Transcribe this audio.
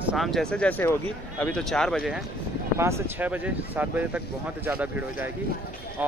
शाम जैसे जैसे होगी, अभी तो 4 बजे हैं, 5 से 6 बजे 7 बजे तक बहुत ज़्यादा भीड़ हो जाएगी।